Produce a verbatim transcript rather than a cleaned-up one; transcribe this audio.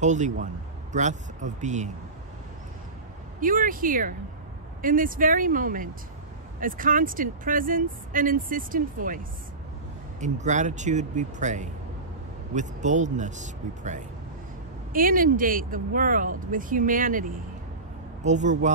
Holy One, breath of being. You are here, in this very moment, as constant presence and insistent voice. In gratitude we pray. With boldness we pray. Inundate the world with humanity. Overwhelm.